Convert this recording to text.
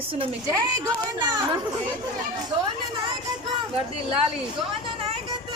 జై గోవన్న, గోవన్న నాయకత్వం వర్ధిల్లాలి. గోవన్న నాయకత్వం.